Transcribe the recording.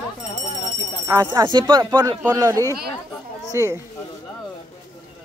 Así por la orilla. Sí.